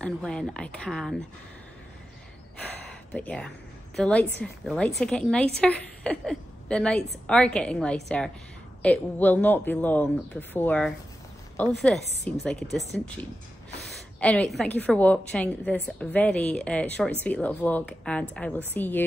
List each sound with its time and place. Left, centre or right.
0.0 s a woman's voice: centre
3.1 s a woman's voice: centre